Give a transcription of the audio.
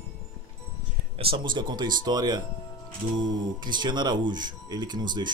Essa música conta a história do Cristiano Araújo, ele que nos deixou.